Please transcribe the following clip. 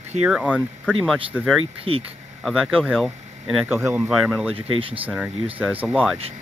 Here on pretty much the very peak of Echo Hill, in Echo Hill Environmental Education Center, used as a lodge.